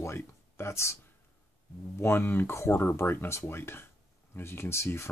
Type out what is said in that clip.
White. That's 1/4 brightness white, as you can see.